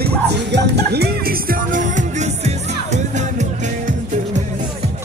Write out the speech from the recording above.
Țigan, liniștea nu găsesc până nu te întâlnesc.